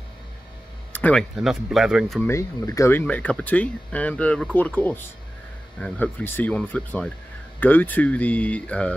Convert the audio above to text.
Anyway, enough blathering from me. I'm going to go in, make a cup of tea, and record a course, and hopefully see you on the flip side. Go to the